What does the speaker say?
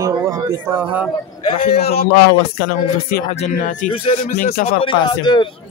وهبي طه رحمه الله واسكنه فسيح جناته من كفر قاسم.